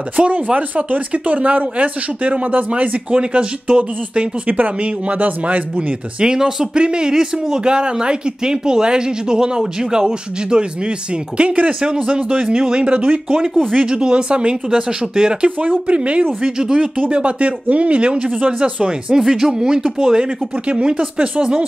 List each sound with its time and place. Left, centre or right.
0.1 s a man's voice: right
0.6 s speech: right
4.5 s speech: right
4.7 s speech: right
6.2 s a man's voice: centre; by 11.7 s right
11.8 s a man's voice: right
16.4 s a man's voice: centre
19.1 s a man's voice: centre